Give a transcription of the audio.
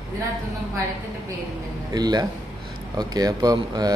ഇതിനകത്തൊന്നും പഴത്തിന്റെ പേരില്ലല്ലോ. ഇല്ല. ഓക്കെ, അപ്പം.